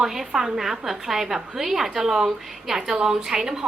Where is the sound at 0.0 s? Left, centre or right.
Centre.